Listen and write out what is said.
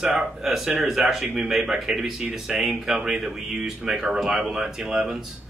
Center is actually going to be made by KWC, the same company that we use to make our reliable 1911s.